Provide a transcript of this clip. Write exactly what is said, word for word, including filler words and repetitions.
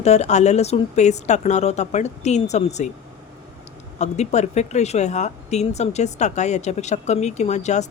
तर आलं लसूण पेस्ट टाकणार आहोत आपण तीन चमचे. अगदी परफेक्ट रेशो आहे हा, तीन चमचेच टाका, याच्यापेक्षा कमी किंवा जास्त.